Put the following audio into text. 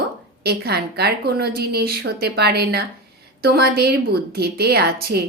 এখানকার কোনো জিনিস হতে পারে না। তোমাদের বুদ্ধিতে আছে।